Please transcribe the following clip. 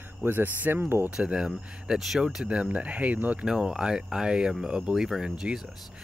was a symbol to them that showed to them that, hey, look, no, I am a believer in Jesus.